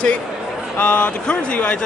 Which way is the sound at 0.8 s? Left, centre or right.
Left.